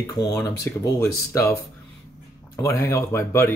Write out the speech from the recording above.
Acorn. I'm sick of all this stuff. I want to hang out with my buddy.